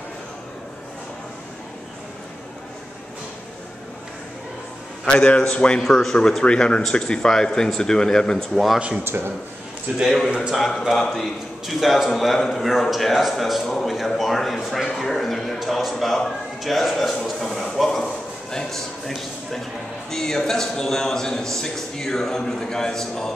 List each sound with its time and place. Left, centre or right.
5.0 s a man's voice: left
5.9 s a man's voice: centre
6.4 s a man's voice: centre
8.7 s speech: centre
9.0 s speech: right
10.0 s a man's voice: centre
11.0 s a man's voice: centre
11.6 s a man's voice: centre
15.0 s a sound: centre
15.9 s a man's voice: centre
17.0 s a sound: centre
20.1 s a man's voice: centre